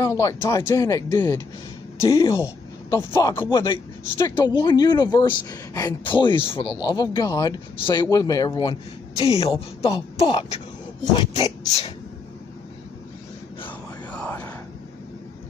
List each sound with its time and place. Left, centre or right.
0.0 s speech: centre
13.7 s whispering: centre